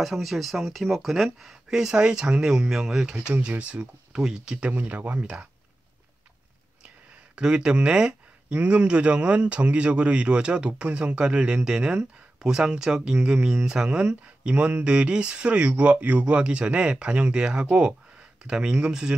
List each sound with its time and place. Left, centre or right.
0.0 s speech: centre
1.9 s speech: centre
3.3 s speech: right
4.6 s speech: right
7.3 s speech: centre